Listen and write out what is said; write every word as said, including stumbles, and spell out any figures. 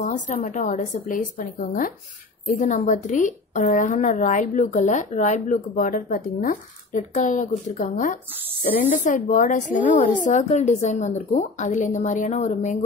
ஃபாஸ்ட்டாக மட்டும் ஆர்டர்ஸை ப்ளேஸ் பண்ணிக்கோங்க. இது நம்பர் த்ரீ, ஒரு அழகான Royal blue colour. Royal ப்ளூக்கு border பார்த்தீங்கன்னா ரெட் கலரில் கொடுத்துருக்காங்க. ரெண்டு சைட் பார்டர்ஸ்லையுமே ஒரு சர்க்கிள் டிசைன் வந்திருக்கும். அதில் இந்த மாதிரியான ஒரு மேங்கோ.